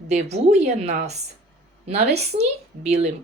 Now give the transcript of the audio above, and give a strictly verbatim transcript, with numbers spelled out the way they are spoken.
Дивує нас. Навесні білим.